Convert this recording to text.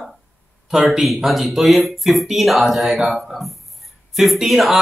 30, हाँ जी, तो ये 15 आ जाएगा आपका, 15।